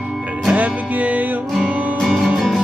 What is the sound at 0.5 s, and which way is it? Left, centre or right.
Music, right.